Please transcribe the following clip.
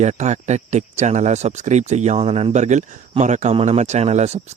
Tractor tech சேனலை subscribe செய்யாத நண்பர்கள் மறக்காமல் நம்ம சேனலை சப்ஸ்கிரைப்.